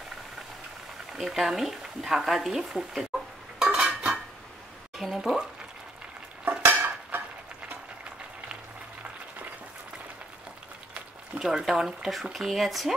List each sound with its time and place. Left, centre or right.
1.1 s speech: centre
3.6 s cutlery: right
4.9 s speech: centre
6.6 s dishes: right
11.3 s speech: centre